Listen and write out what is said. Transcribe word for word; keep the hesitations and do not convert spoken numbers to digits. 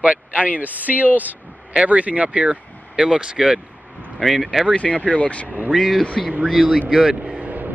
But I mean, the seals, everything up here, it looks good. I mean, everything up here looks really, really good.